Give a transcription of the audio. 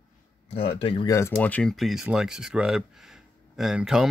Thank you guys for watching. Please like, subscribe, and comment.